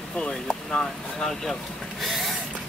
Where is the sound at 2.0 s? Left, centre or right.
Centre.